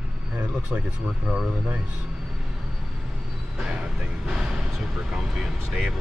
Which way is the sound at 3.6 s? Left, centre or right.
Right.